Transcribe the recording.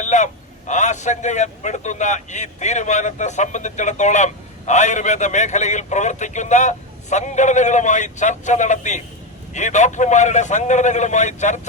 എല്ലാം ആശങ്കപ്പെടുത്തുന്ന ഈ തീരുമാനത്തെ സംബന്ധിച്ചിടത്തോളം ആയുർവേദ മേഖലയിൽ പ്രവർത്തിക്കുന്ന സംഘടനകളുമായി ചർച്ച നടത്തി, ഈ ഡോക്ടർമാരുടെ സംഘടനകളുമായി ചർച്ച.